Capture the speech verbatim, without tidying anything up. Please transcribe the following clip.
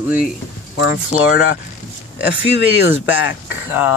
We were in Florida. A few videos back, uh,